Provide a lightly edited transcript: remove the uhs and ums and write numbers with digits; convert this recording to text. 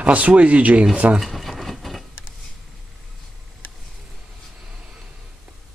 A sua esigenza.